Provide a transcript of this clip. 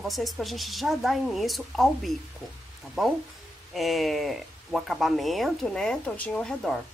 Vocês pra gente já dar início ao bico, tá bom? O acabamento, né, todinho ao redor.